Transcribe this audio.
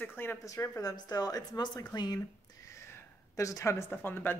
To clean up this room for them still. It's mostly clean. There's a ton of stuff on the bed.